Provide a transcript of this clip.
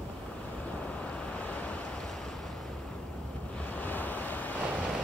(no speech)